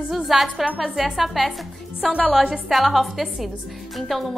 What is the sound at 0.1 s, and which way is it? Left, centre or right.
A woman's voice, centre.